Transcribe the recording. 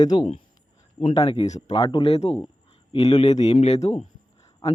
లేదు, ఉండటానికి ప్లాటు లేదు, ఇల్లు లేదు, ఏం లేదు.